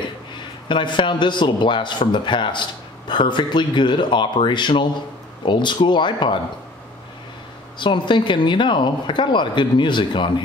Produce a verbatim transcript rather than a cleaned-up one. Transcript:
And I found this little blast from the past. Perfectly good operational old school iPod. So I'm thinking, you know, I got a lot of good music on here.